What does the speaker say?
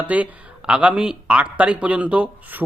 আগামী 8 তারিখ পর্যন্ত।